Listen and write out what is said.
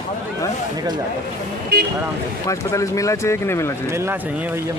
हाँ? निकल जाता आराम से। 5:45 मिलना चाहिए कि नहीं मिलना चाहिए? मिलना चाहिए भैया।